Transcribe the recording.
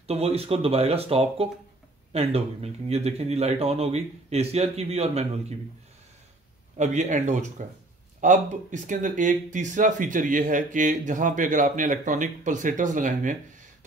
तो वो इसको दबाएगा स्टॉप को, एंड होगी मिल्किंग। ये देखें जी, लाइट ऑन हो गई ACR की भी और मैनुअल की भी। अब ये एंड हो चुका है। अब इसके अंदर एक तीसरा फीचर ये है कि जहां पे अगर आपने इलेक्ट्रॉनिक पल्सेटर्स लगाए हुए हैं।